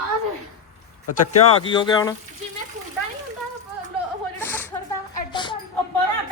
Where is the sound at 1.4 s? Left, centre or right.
Centre.